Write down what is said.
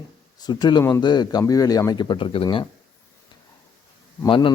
சுற்றிலும் வந்து கம்பிவேலி அமைக்கப்பட்டிருக்குதுங்க. மண்.